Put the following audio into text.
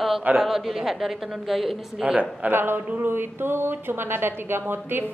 Ada. Kalau dilihat dari tenun Gayo ini sendiri? Ada. Kalau dulu itu cuma ada 3 motif.